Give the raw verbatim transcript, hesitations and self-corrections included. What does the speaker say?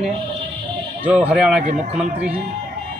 ने, जो हरियाणा के मुख्यमंत्री हैं।